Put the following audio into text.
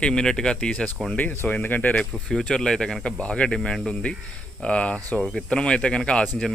ఇమీడియట్గా తీసేసుకోండి. సో ఎందుకంటే రేపు ఫ్యూచర్లో అయితే కనుక బాగా డిమాండ్ ఉంది. సో విత్తనం అయితే కనుక ఆశించిన.